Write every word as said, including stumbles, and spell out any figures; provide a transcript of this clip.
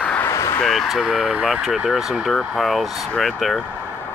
Okay, to the left here, there are some dirt piles right there.